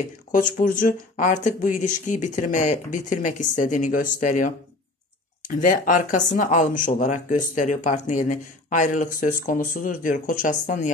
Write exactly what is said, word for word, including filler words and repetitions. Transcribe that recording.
Koç burcu artık bu ilişkiyi bitirmeye, bitirmek istediğini gösteriyor. Ve arkasını almış olarak gösteriyor partnerini. Ayrılık söz konusudur diyor Koç Aslan.